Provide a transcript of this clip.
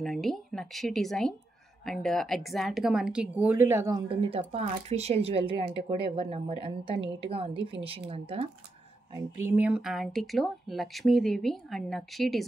అండి, నక్షి design. And ఎగ్జాక్ట్గా మనకి గోల్డ్ లాగా ఉంటుంది తప్ప ఆర్టిఫిషియల్ జ్యువెలరీ అంటే కూడా ఎవరు నమ్మరు, అంత నీట్గా ఉంది ఫినిషింగ్ అంతా. And premium యాంటిక్లో Lakshmidevi and nakshi design.